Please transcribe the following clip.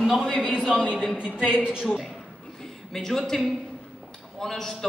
Novi vizualni identitet Međutim, ono što